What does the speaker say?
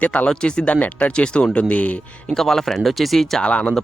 తల వచ్చేసి దాన్ని అట్రాక్ట్ చేస్తూ ఉంటుంది. ఇంకా వాళ్ళ ఫ్రెండ్ వచ్చేసి చాలా ఆనంద.